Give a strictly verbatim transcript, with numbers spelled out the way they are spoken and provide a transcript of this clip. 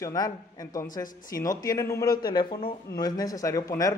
Entonces, si no tiene número de teléfono, no es necesario ponerlo.